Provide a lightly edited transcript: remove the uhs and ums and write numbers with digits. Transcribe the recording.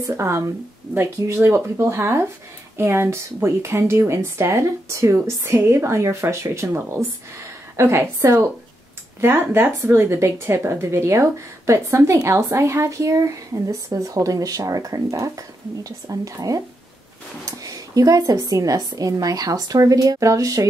Like usually what people have, and what you can do instead to save on your frustration levels. Okay, so that's really the big tip of the video, but something else I have here, and this was holding the shower curtain back. Let me just untie it. You guys have seen this in my house tour video, but I'll just show you.